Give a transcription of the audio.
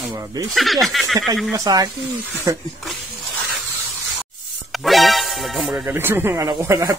Aba, basic yan. Kayong masakit. Talagang magagaling yung mga nakuha natin.